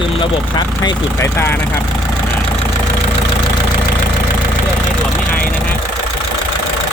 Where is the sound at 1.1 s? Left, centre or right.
Left.